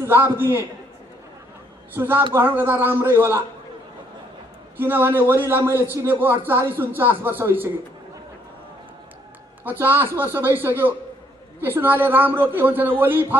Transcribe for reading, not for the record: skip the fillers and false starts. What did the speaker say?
सुझाव दिएँ, सुझाव ग्रहण गर्दा राम्रै होला, किनभने ओलीलाई मैले चिनेको 48-49 वर्ष भइसक्यो, 50 वर्ष भइसक्यो। त्यस हुनाले राम्रो के हुन्छ भने ओली।